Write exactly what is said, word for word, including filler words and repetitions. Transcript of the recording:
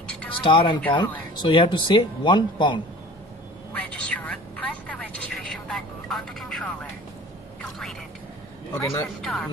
Star and pound. So you have to say one pound. Register. Press the registration button on the controller. Completed. Okay, now.